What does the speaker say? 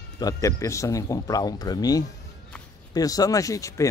Tô até pensando em comprar um para mim. Pensando, a gente pensa.